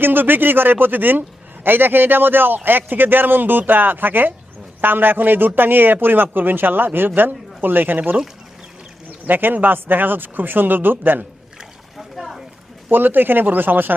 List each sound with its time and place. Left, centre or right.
0.0 s a man's voice: right
11.9 s boat: centre
12.9 s a man's voice: right